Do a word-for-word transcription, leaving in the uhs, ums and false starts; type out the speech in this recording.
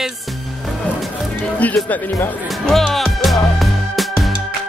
You just met Minnie Mouse. Ah.